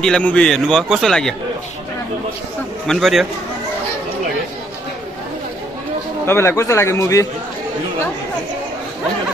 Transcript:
आन्टीलाई movie हेर्नुभयो, कस्तो लाग्यो? मन पर्यो? तपाईँलाई कस्तो लाग्यो मुभी?